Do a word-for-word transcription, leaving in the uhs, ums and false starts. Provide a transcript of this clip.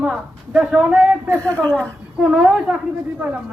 মা, দেশে অনেক চেষ্টা করলাম, কোনো চাকরি বাকরি পাইলাম না।